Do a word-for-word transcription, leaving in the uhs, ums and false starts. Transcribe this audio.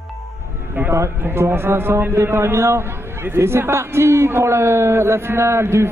Concurrence ensemble, départ imminent. Et c'est parti pour la, la finale du